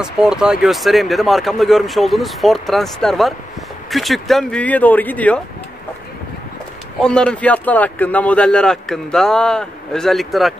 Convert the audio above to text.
Transport'a göstereyim dedim. Arkamda görmüş olduğunuz Ford Transit'ler var. Küçükten büyüğe doğru gidiyor. Onların fiyatları hakkında, modeller hakkında, özellikler hakkında.